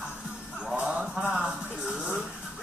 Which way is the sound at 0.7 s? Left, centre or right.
Centre.